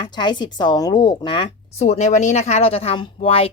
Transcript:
ใช้ 12 ลูกนะ สูตรในวันนี้นะคะ เราจะทำไวน์